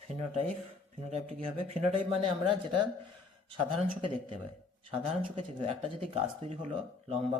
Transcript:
ফিনোটাইপটা কী হবে? ফিনোটাইপ মানে আমরা যেটা সাধারণ চোখে দেখতে পাই, সাধারণ চোখে দেখতে পাই। একটা যদি গাছ তৈরি হলো লম্বা।